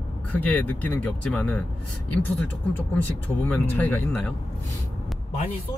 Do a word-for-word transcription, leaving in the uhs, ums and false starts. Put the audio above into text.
크게 느끼는 게 없지만은 인풋을 조금 조금씩 줘보면 음. 차이가 있나요? 많이.